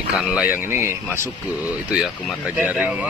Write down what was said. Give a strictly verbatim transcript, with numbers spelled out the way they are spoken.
Ikan layang ini masuk ke itu ya, ke mata jaring.